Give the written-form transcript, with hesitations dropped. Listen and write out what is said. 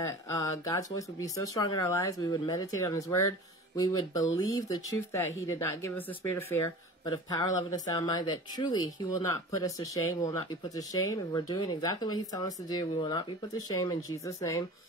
That God's voice would be so strong in our lives, we would meditate on his word. We would believe the truth that he did not give us a spirit of fear, but of power, love, and a sound mind, that truly he will not put us to shame. We will not be put to shame. If we're doing exactly what he's telling us to do, we will not be put to shame in Jesus' name.